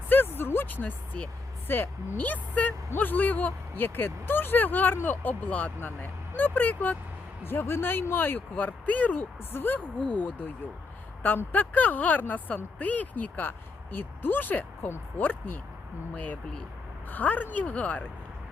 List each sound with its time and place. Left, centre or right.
0.1 s speech: left
7.4 s speech: left